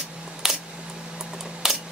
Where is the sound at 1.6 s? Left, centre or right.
Centre.